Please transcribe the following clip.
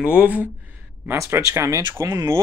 Novo, mas praticamente como novo.